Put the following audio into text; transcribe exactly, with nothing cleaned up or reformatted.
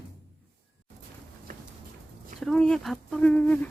주롱이의 바쁜.